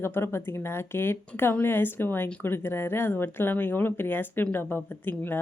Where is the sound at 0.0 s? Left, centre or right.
Left.